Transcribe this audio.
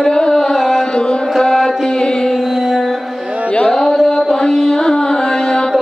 Dukkhāti. Yadā paññāya.